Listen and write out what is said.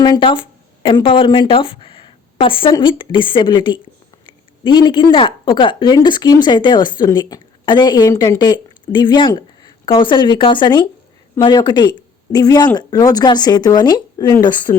Of Empowerment of Person with Disability. దీని కింద ఒక రెండు స్కీమ్స్ అయితే వస్తుంది. అదే ఏమిటంటే దివ్యాంగ్ కౌశల్ వికాస్ అని, మరి ఒకటి దివ్యాంగ్ రోజ్గార్ సేతు అని రెండు వస్తుంది.